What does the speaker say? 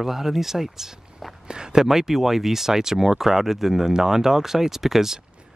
Allowed on these sites. That might be why these sites are more crowded than the non-dog sites, because